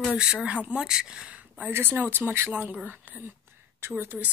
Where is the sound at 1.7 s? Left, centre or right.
Right.